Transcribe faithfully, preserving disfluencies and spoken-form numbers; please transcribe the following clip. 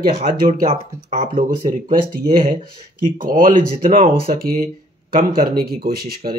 के हाथ जोड़ के आप आप लोगों से रिक्वेस्ट ये है कि कॉल जितना हो सके कम करने की कोशिश करें।